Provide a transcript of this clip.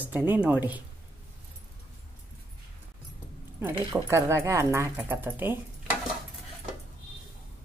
ನೋಡಿ ನೋಡಿ, ಕುಕ್ಕರ್ದಾಗ ಅನ್ನ ಹಾಕಕತ್ತತಿ.